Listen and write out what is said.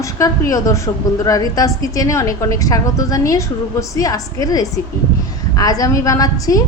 নমস্কার প্রিয় দর্শক বন্ধুরা, রিতাস কিচেনে অনেক অনেক স্বাগত জানিয়ে শুরু করছি আজকের রেসিপি। আজ আমি বানাচ্ছি